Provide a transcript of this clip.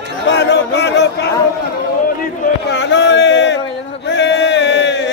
Palo, palo, palo, palo, bonito, palo.